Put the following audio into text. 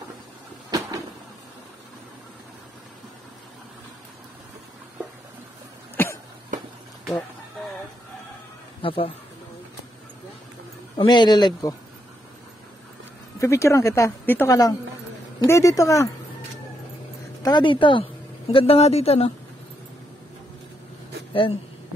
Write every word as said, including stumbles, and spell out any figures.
Po. Apa. Mamaya ililive ko. Pipicturean kita. Dito ka lang. Hindi, dito ka. Taka dito. Ang ganda nga dito, no? Ayan.